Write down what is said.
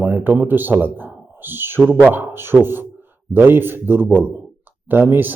মানে টমেটো সালাদ। সুরবাহ সুফ, দইফ দুর্বল। তামিসা।